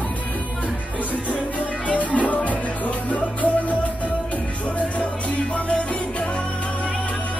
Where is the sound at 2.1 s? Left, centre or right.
Left.